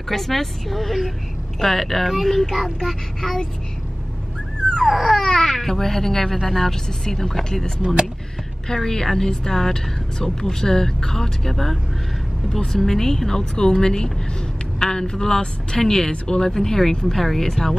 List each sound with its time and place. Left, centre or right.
0.1 s speech: centre
4.8 s speech: centre
5.2 s speech: left
5.5 s speech: centre
6.7 s speech: centre
7.8 s speech: right
8.7 s speech: centre
11.5 s speech: centre